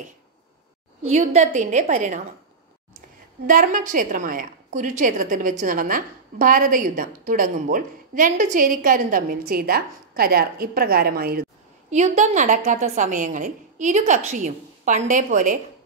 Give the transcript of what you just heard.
യുദ്ധത്തിന്റെ പരിണാമം. ധർമ്മക്ഷേത്രമായ കുരുക്ഷേത്രത്തിൽ വെച്ച് നടന്ന ഭാരതയുദ്ധം തുടങ്ങുമ്പോൾ രണ്ടു ചേരിക്കാരും തമ്മിൽ ചെയ്ത കരാർ ഇപ്രകാരമായിരുന്നു. യുദ്ധം നടക്കാത്ത സമയങ്ങളിൽ ഇരു കക്ഷിയും പണ്ടേ പോലെ